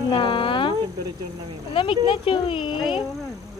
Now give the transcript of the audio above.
Na. Temperature namin. Lamig na, Chewy.